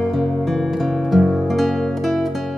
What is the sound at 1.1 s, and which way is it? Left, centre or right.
Music, centre.